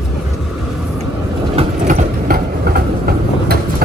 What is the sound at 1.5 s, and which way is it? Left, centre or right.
Vehicle, right.